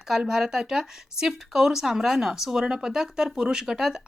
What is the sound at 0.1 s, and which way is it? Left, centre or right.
A woman's voice, centre.